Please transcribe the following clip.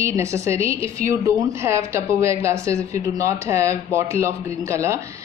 Necessary. If you don't have Tupperware glasses, if you do not have bottle of green color,